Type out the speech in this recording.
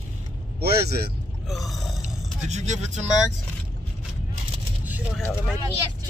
Where is it? Did you give it to Max? She don't have the maple.